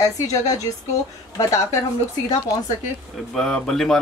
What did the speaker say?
ऐसी जगह जिसको बताकर हम लोग सीधा पहुंच सके? बल्लीमारान।